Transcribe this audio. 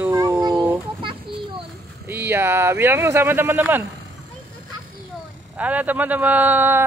Iya, bilang dulu sama teman-teman. Ada teman-teman.